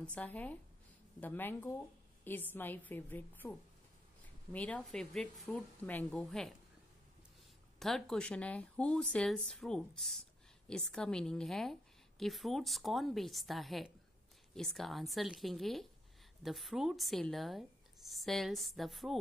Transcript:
सा है? The mango is my favourite fruit. मेरा favourite fruit mango है। थर्ड क्वेश्चन है, who sells fruits? इसका मीनिंग है कि फ्रूट्स कौन बेचता है। इसका आंसर लिखेंगे, the fruit seller sells the fruit.